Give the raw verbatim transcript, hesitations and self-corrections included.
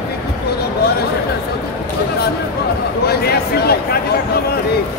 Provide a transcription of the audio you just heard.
Tempo todo agora, gente. Você tá dois Mantém assim atrás, blocado e vai pulando. Três.